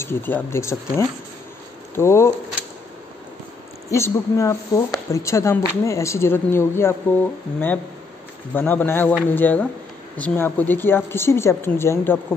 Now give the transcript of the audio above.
की थी, आप देख सकते हैं। तो इस बुक में आपको परीक्षाधाम बुक में ऐसी ज़रूरत नहीं होगी, आपको मैप बना बनाया हुआ मिल जाएगा। इसमें आपको देखिए, आप किसी भी चैप्टर में जाएंगे तो आपको।